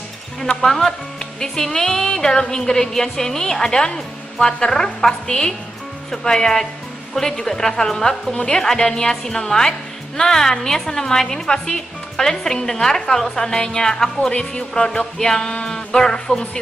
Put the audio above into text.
Enak banget. Di sini dalam ingredients ini ada water pasti supaya kulit juga terasa lembab. Kemudian ada niacinamide. Nah, niacinamide ini pasti kalian sering dengar kalau seandainya aku review produk yang berfungsi.